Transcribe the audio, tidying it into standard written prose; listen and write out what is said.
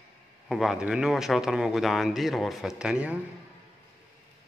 وبعد منه مباشرة موجودة عندي الغرفة التانية.